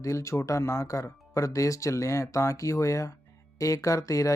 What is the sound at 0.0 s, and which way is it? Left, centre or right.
Speech, left.